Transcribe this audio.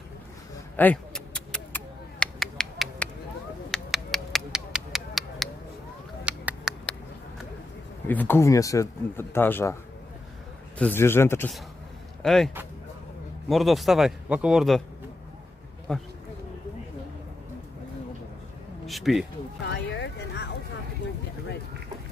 Ej! I w gównie się darza. Te zwierzęta czasem. Ej! Mordo, wstawaj! Wako mordo. Patrz. Śpi. Tired and I also have to go get ready.